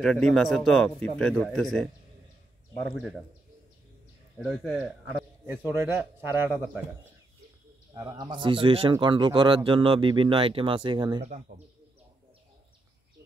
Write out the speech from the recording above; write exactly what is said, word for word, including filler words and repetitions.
এটা ডিম আছে তো, পিঁপড়ায় ধরতেছে। বারো ফিট এটা, এটা হচ্ছে এই ছোট, এটা সাড়ে আট হাজার টাকা। আর আমার সিচুয়েশন কন্ট্রোল করার জন্য বিভিন্ন আইটেম আছে এখানে। দাম কম।